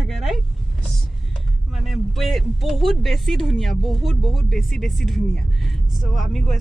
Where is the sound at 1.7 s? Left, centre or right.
Centre.